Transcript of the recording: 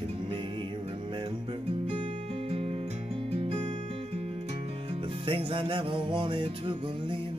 Me remember the things I never wanted to believe.